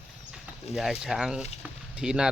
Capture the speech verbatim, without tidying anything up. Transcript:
ยายช้างที่น่า